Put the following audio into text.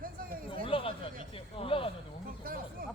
올라가줘야 돼. 이때 올라가줘야 돼. 원빈 올라가줘야 돼.